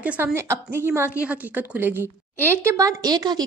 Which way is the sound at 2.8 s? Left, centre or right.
Right.